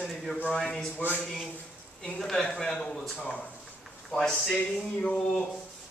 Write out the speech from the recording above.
Of your brain is working in the background all the time. By setting your